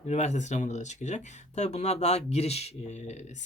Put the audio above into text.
Üniversite sınavında da çıkacak. Tabii bunlar daha giriş.